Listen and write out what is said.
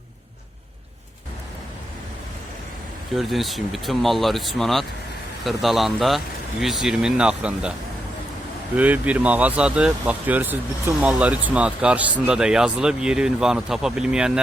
Gördüyünüz kimi bütün mallar 3 manat, Xırdalanda 120-nin axırında. Böyük bir mağazadır. Bax görürsünüz, bütün mallar 3 manat, qarşısında da yazılıb, yeri ünvanı tapa bilməyənlər.